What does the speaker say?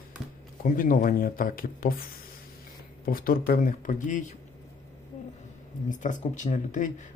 Комбіновані атаки, повтор певних подій, міста скупчення людей.